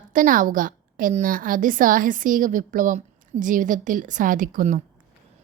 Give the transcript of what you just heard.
ഭക്തനാവുക എന്ന അതിസാഹസിക വിപ്ലവം ജീവിതത്തിൽ സാധിക്കുന്നു.